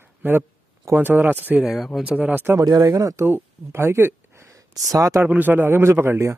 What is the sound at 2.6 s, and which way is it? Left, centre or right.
Speech, right.